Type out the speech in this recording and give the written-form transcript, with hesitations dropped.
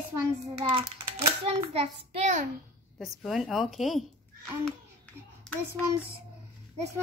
This one's the spoon. The spoon, okay. And this one's.